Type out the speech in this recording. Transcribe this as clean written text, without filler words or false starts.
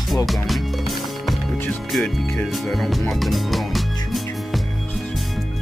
Slow going, which is good because I don't want them growing too fast.